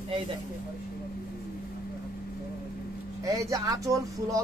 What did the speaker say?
এই দেখেন, এই যে আঁচল ফুল।